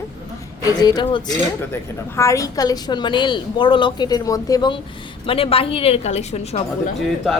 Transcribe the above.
এই যে এটা হচ্ছে ভারী কালেকশন, মানে বড় লকেটের মধ্যে এবং মানে বাহিরের কালেকশন সবগুলো। যেহেতু।